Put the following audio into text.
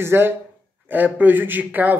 Quiser prejudicar.